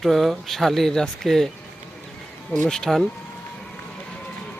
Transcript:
শালির আজকে অনুষ্ঠান।